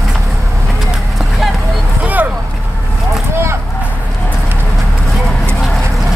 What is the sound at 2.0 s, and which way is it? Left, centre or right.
Vehicle, right.